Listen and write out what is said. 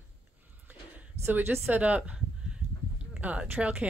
So we just set up trail cam.